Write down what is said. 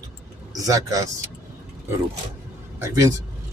Zakaz ruchu. Tak więc